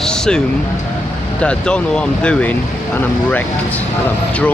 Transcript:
Assume that I don't know what I'm doing and I'm wrecked and I'm drunk.